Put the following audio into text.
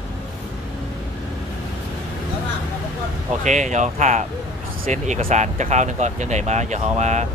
ໂອເຄ ດຽວຖ້າເຊັນເອກະສານຈັກຄາວໜຶ່ງກ່ອນ ຈັ່ງໃດມາ ດຽວເຮົາມາ